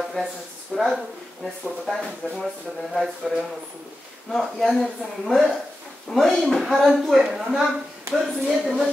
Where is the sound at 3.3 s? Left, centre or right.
Centre.